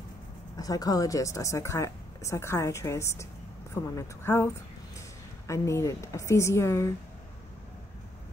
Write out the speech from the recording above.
A psychologist, a psychiatrist for my mental health. I needed a physio.